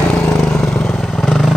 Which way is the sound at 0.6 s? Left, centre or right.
Centre.